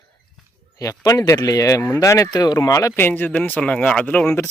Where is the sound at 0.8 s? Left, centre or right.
Left.